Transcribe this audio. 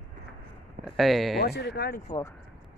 Hey. What you recording for?